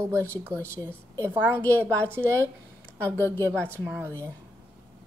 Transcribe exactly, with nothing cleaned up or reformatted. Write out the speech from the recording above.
Whole bunch of glitches. If I don't get it by today, I'm gonna get it by tomorrow then.